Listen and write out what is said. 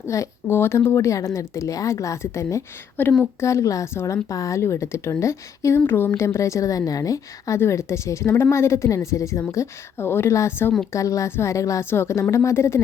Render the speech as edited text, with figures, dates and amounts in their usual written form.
ഗോതമ്പ് പൊടി അളന്നെടുത്തില്ലേ, ആ ഗ്ലാസ്സിൽ തന്നെ ഒരു മുക്കാൽ ഗ്ലാസ്സോളം പാലും എടുത്തിട്ടുണ്ട്. ഇതും റൂം ടെമ്പറേച്ചർ തന്നെയാണ്. അതും എടുത്ത ശേഷം നമ്മുടെ മധുരത്തിനനുസരിച്ച് നമുക്ക് ഒരു ഗ്ലാസ്സോ മുക്കാൽ ഗ്ലാസ്സോ അര ഗ്ലാസ്സോ ഒക്കെ നമ്മുടെ മധുരത്തിന്.